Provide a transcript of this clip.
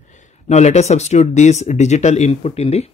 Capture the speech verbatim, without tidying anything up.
Now let us substitute this digital input in the